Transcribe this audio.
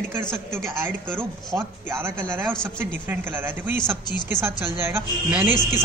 कर सकते हो क्या, ऐड करो, बहुत प्यारा कलर है और सबसे डिफरेंट कलर है। देखो ये सब चीज़ के साथ चल जाएगा। मैंने इसके